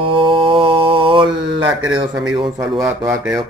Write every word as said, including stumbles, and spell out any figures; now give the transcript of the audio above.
Hola queridos amigos, un saludo a todos aquellos.